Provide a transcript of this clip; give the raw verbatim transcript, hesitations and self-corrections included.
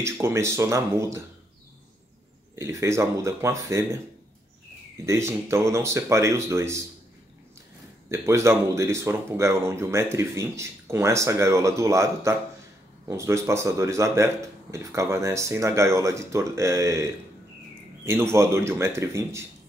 Começou na muda. Ele fez a muda com a fêmea e desde então eu não separei os dois. Depois da muda eles foram pro gaiolão de um metro e vinte, com essa gaiola do lado, tá? Com os dois passadores abertos. Ele ficava nessa e na gaiola de tor-, é, e no voador de um metro e vinte.